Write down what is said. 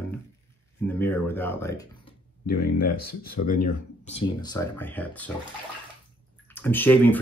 In the mirror without like doing this. So then you're seeing the side of my head. So I'm shaving for